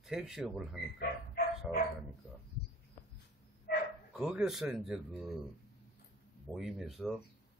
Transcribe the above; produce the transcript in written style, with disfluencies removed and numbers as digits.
택시업을 하니까, 사업을 하니까, 거기서 이제 그 모임에서.